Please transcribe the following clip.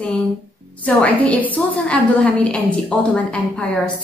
So I think if Sultan Abdulhamid and the Ottoman Empire